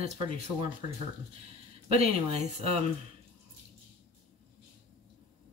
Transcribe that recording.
It's pretty sore and pretty hurting. But anyways,